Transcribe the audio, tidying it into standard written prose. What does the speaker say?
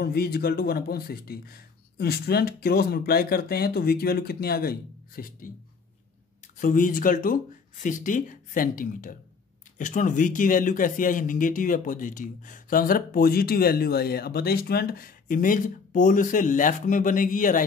V is equal to 1/60। Student cross multiply करते हैं तो वी की वैल्यू कितनी आ गई, 60। So v is equal to 60 centimetre. Student v की वैल्यू कैसी आई है, निगेटिव या पॉजिटिव? तो answer positive value आई है। अब बताइए स्टूडेंट, इमेज पोल से लेफ्ट में बनेगी या राइट?